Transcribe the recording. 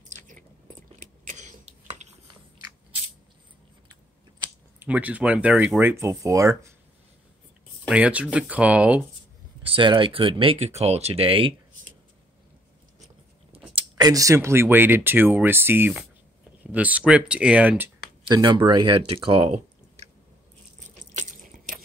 Which is what I'm very grateful for. I answered the call, said I could make a call today, and simply waited to receive the script and the number I had to call.